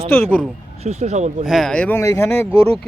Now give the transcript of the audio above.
সুস্থ গরু, সুস্থ সবল। হ্যাঁ, এবং এখানে গরু।